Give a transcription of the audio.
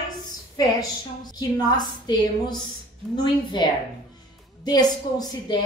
Fashions que nós temos no inverno. Desconsidere.